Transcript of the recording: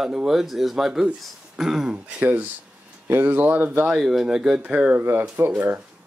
Out in the woods is my boots, because you know there's a lot of value in a good pair of footwear.